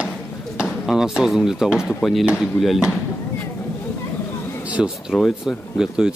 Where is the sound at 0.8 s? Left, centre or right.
Centre.